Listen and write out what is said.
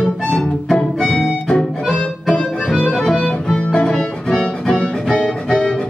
(no speech)